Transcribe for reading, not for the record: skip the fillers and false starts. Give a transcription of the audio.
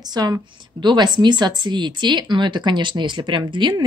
До 8 соцветий. Но это, конечно, если прям длинные.